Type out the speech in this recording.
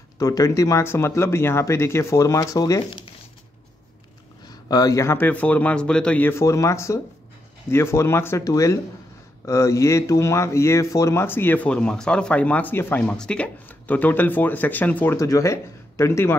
तो 20 मार्क्स मतलब यहाँ पे देखिए 4 मार्क्स हो गए, यहाँ पे 4 मार्क्स बोले तो ये 4 मार्क्स, ये 4 मार्क्स 12, ये 2 मार्क्स, ये 4 मार्क्स, ये 4 मार्क्स और 5 मार्क्स, ये 5 मार्क्स, ठीक है। तो total section fourth जो है 20 मार्क्स।